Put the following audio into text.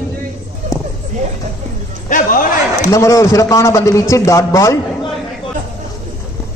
இந்த முறை ஒரு சிறப்பான பந்து வீச்சு, டாட் பால்.